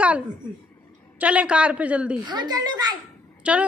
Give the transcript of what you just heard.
चलें कार पे जल्दी। हाँ चलो गाइस। चलो।